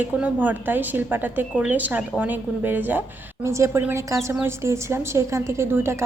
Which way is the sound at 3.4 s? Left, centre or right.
Right.